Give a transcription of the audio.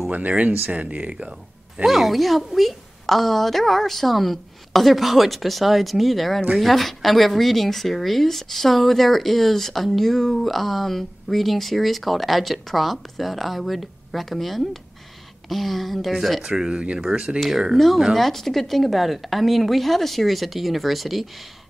When they're in San Diego? Well, yeah, there are some other poets besides me there, and we have reading series. So there is a new reading series called Agitprop that I would recommend. And there's Is that through university or no? And that's the good thing about it. I mean, we have a series at the university.